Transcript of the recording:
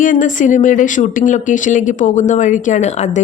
എന്ന സിനിമയുടെ ഷൂട്ടിംഗ് ലൊക്കേഷനിലേക്ക് പോകുന്ന വഴിക്കാണ്.